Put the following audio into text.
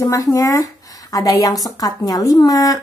Terjemahnya ada yang sekatnya 5,